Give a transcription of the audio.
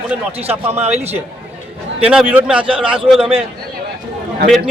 Notice આપવામાં આવેલી છે. તેના વિરોધમાં આજ રોજ અમે મેદની.